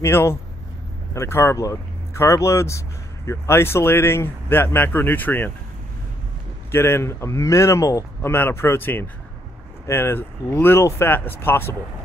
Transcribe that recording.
Meal and a carb load. Carb loads, you're isolating that macronutrient. Get in a minimal amount of protein and as little fat as possible.